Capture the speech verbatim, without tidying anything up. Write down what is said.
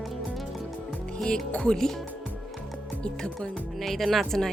ही एक खोली, इथं पण नाही, इथं नाचणं.